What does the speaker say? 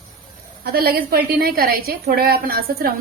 आता लगेच पलटी नाही करायची, थोडा वेळ आपण असंच राहून.